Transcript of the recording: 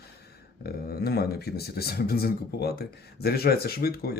Немає необхідності той самий бензин купувати. Заряджається швидко.